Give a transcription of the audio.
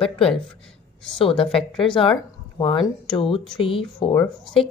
12. So the factors are 1, 2, 3, 4, 6.